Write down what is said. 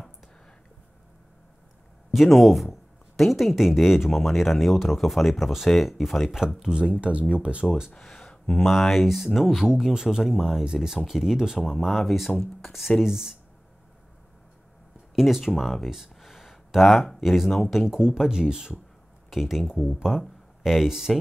De novo, tenta entender de uma maneira neutra o que eu falei pra você e falei pra 200 mil pessoas, mas não julguem os seus animais. Eles são queridos, são amáveis, são seres inestimáveis, tá? Eles não têm culpa disso. Quem tem culpa é a essência.